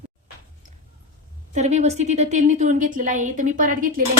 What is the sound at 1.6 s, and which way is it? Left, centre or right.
A woman's voice, right.